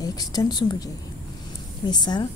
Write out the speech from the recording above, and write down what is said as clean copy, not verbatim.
X dan sumbu Y. Misal,